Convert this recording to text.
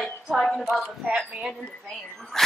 Talking about the fat man in the van.